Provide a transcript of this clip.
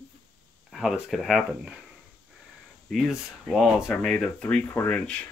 How this could have happened. These walls are made of 3/4 inch.